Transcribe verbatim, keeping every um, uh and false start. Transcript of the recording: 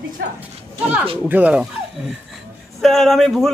উঠে দাঁড়াও। স্যার, আমি ভুল।